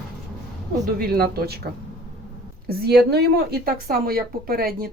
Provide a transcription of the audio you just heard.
Ну, довільна точка. З'єднуємо і так само, як попередні.